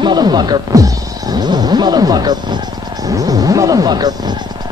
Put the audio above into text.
Motherfucker. Motherfucker. Motherfucker.